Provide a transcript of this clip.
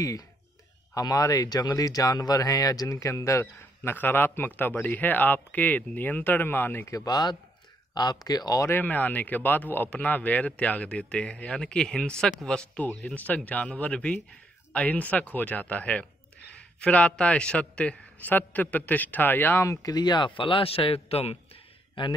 हमारे जंगली जानवर हैं या जिनके अंदर नकारात्मकता बढ़ी है, आपके नियंत्रण में आने के बाद, आपके औरे में आने के बाद वो अपना वैर त्याग देते हैं। यानी कि हिंसक वस्तु, हिंसक जानवर भी अहिंसक हो जाता है। फिर आता है सत्य। सत्य प्रतिष्ठायाम क्रिया फलाशयत्वम, यानी।